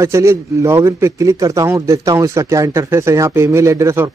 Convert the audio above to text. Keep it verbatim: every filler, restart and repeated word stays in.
चलिए लॉगिन पे क्लिक करता हूँ, देखता हूँ इसका क्या इंटरफेस है। यहाँ पे ईमेल एड्रेस और।